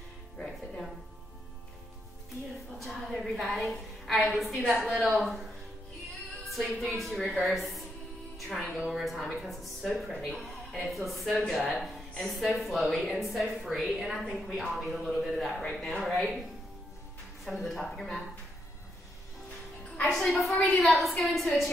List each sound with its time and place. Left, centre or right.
0.4 s music: centre
2.8 s a woman's voice: centre
6.8 s speech: centre
8.7 s speech: centre
15.7 s speech: centre
17.5 s speech: centre
20.0 s a woman's voice: centre